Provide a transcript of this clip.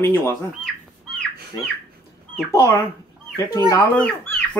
Me nyuam xwb. Tus poj $15.